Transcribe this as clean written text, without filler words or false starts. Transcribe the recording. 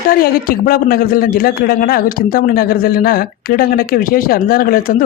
ಒಟ್ಟಾರೆಯಾಗಿ ಚಿಕ್ಕಬಳ್ಳಾಪುರ ನಗರದಲ್ಲಿನ ಜಿಲ್ಲಾ ಕ್ರೀಡಾಂಗಣ ಹಾಗೂ ಚಿಂತಾಮಣಿ ನಗರದಲ್ಲಿನ ಕ್ರೀಡಾಂಗಣಕ್ಕೆ ವಿಶೇಷ ಅನುದಾನಗಳನ್ನು ತಂದು.